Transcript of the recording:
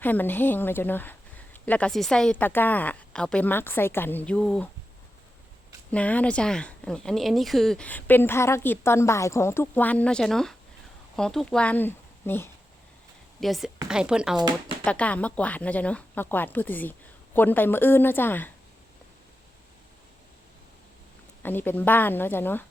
ให้มันแห้งเนาะจ้ะเนาะ แล้วก็สิใส่ตะกร้าเอาไปหมักใส่กันอยู่นาเนาะจ้าอันนี้คือเป็นภารกิจตอนบ่ายของทุกวันเนาะจ้ะเนาะ ของทุกวันนี่ เดี๋ยวสิให้เพิ่นเอาตะกร้ามากวาดเนาะจ้ะเนาะ มากวาดเพื่อที่สิขนไปมื้ออื่นเนาะจ้า อันนี้เป็นบ้านเนาะจ้ะเนาะ